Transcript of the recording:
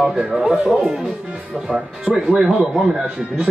Okay, that's fine. So wait, hold on, 1 minute actually. Did you say